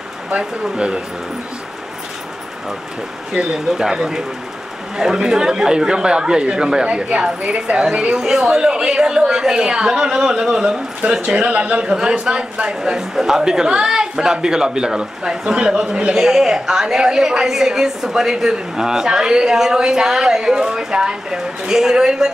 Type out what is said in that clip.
बस। बस बस, ओके। खेल लेने दो, खेल लेने दो। आइए विक्रम भाई, आप भी आइए, विक्रम भाई आप भी आइए। क्या मेरे ऊपर ऑलरेडी लगाओ लगाओ लगाओ लगाओ, तेरा चेहरा लाल लाल कर दो उसका। बस बस बस, आप भी कर लो बेटा, आप भी कर लो, आप भी लगा लो। तुम भी लगाओ, तुम भी लगाओ। ये आने वाले भविष्य की सुपर हिट हाँ। हीरोइन है भाई, शांत रहो। ये हीरोइन।